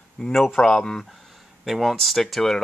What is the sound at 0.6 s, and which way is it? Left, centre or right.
Speech, centre.